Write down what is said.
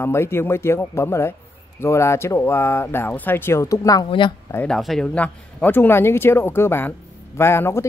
Mấy tiếng bấm vào đấy. Rồi là chế độ đảo xoay chiều túc năng nhá. Đấy, đảo xoay chiều túc năng. Nói chung là những cái chế độ cơ bản và nó có.